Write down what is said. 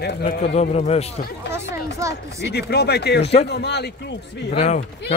Neka dobra mesto. Osvojim zlato. Idi, probajte još jedno mali krug svi. Bravo.